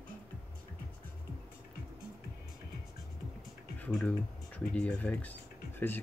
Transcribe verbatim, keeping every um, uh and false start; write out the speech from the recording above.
Voodoo three D F X physical.